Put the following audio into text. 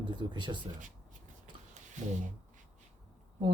분들도 계셨어요. 뭐.